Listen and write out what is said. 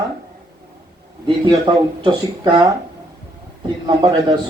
Ditiyoto uccho sikkha, tin nombor hoide.